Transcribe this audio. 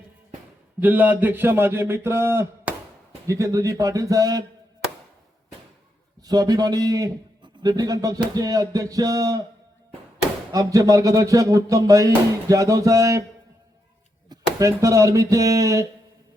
जिल्हा अध्यक्ष माझे मित्र जितेंद्रजी पाटील साहेब, स्वाभिमानी रिपब्लिकन पक्षाचे अध्यक्ष आमचे मार्गदर्शक उत्तमभाई जाधव साहेब, पॅन्थर आर्मीचे.